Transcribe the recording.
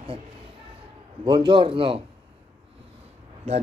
Buongiorno da.